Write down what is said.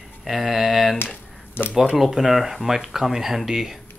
And the bottle opener might come in handy.